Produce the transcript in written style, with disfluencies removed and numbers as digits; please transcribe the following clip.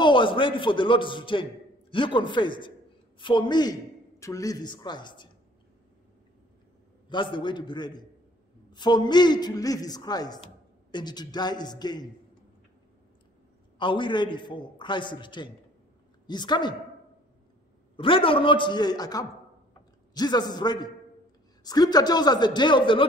Was ready for the Lord's return. He confessed, "For me to live is Christ." That's the way to be ready. For me to live is Christ, and to die is gain. Are we ready for Christ's return? He's coming. Ready or not, here I come. Jesus is ready. Scripture tells us the day of the Lord.